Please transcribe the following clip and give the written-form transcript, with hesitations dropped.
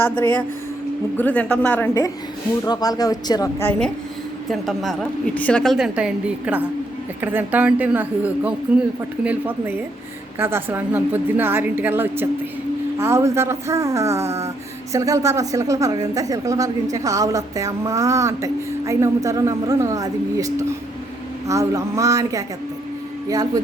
ఆద్రయ్య ముగ్గురు తింటున్నారండి. 3 రూపాయలుగా వచ్చారు ఒక ఆయనే తింటున్నారు. ఇటు చిలకలు తింటాయండి. ఇక్కడ తింటామంటే నాకు గొంకుని పట్టుకుని వెళ్ళిపోతున్నాయి కాదు అసలు అంటున్నాను. పొద్దున్న 6:00కల్లా వచ్చేస్తాయి ఆవుల. తర్వాత చిలకల తర్వాత చిలకలు పరగింతాయి. చిలకలు పరగించాక ఆవులు వస్తాయి, అమ్మా అంటాయి. అవి నమ్ముతారో నమ్మరో అది మీ ఇష్టం. ఆవులు అమ్మా అని కేకేస్తాయి. ఇవాళ.